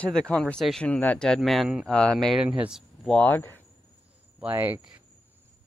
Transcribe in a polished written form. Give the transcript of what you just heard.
To the conversation that Deadman made in his vlog, like,